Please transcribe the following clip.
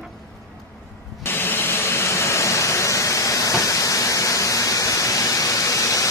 (no speech)